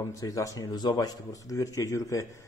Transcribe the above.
Coś zacznie luzować, to po prostu wywiercicie dziurkę.